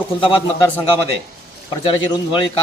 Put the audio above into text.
खुलताबाद मतदारसंघामध्ये प्रचाराची रुंदवळी.